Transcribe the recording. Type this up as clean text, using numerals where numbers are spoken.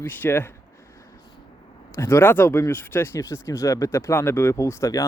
Oczywiście doradzałbym już wcześniej wszystkim, żeby te plany były poustawiane.